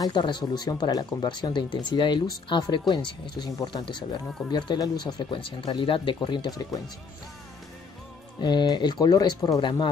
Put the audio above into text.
Alta resolución para la conversión de intensidad de luz a frecuencia. Esto es importante saber, ¿no? Convierte la luz a frecuencia, en realidad de corriente a frecuencia. El color es programable.